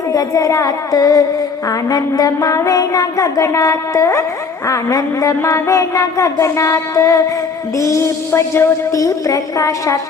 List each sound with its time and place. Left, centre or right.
0.1 s a woman's voice: left
2.6 s music: left
8.9 s a woman's voice: left